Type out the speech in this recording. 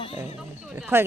เออค่อย